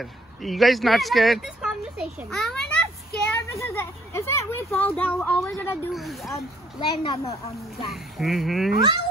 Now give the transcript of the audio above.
You guys not scared? This conversation. We're not scared because if we fall down, all we're gonna do is land on the grass.